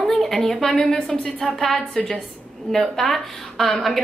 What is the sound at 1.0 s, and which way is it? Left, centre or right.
Speech, left.